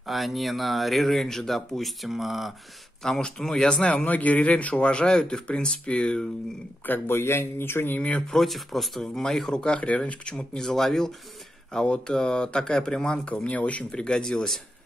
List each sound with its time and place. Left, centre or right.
0.0 s speech: centre
3.0 s a man's voice: centre
6.9 s a man's voice: left
8.3 s speech: centre
9.5 s a man's voice: centre
10.3 s speech: centre
11.7 s speech: centre
13.5 s a man's voice: left
13.9 s speech: centre